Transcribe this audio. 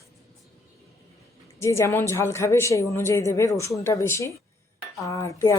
যে যেমন ঝাল খাবে সেই অনুযায়ী দেবে, রসুনটা বেশি আর পেঁয়াজ।